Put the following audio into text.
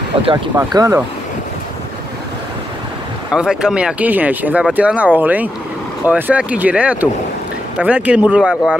Ó, tem aqui bacana, ó. Aí vai caminhar aqui, gente. A gente vai bater lá na orla, hein? Ó, essa aqui direto. Tá vendo aquele muro laranja?